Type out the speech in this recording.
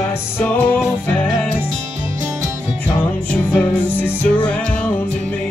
So fast, the controversy surrounding me.